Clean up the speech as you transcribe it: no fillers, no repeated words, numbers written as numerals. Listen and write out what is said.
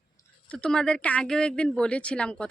তো তোমাদেরকে আগেও একদিন বলেছিলাম।